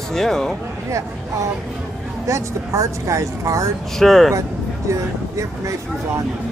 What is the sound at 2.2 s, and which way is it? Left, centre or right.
Speech, right.